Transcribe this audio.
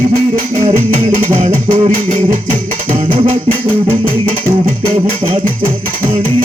വീരക്കാരങ്ങളിൽ വളക്കോരി നിറച്ച് മണവാട്ടി കൂടുമയിൽ കുടുക്കവും പാതിച്ച്. മണി.